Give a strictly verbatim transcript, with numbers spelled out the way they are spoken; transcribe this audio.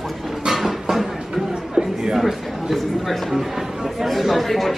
Yeah. This is the brisket. So four.